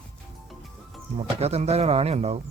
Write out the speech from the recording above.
മുട്ടക്കകത്ത് എന്തായാലും റാണി ഉണ്ടാവും.